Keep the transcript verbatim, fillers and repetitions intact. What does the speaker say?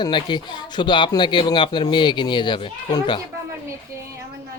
নাকি শুধু আপনাকে এবং আপনার মেয়েকে নিয়ে যাবে, কোনটা? আমাকে বা আমার মেয়েকে, আমার।